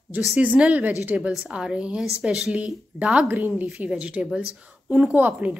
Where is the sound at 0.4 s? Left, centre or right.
Centre.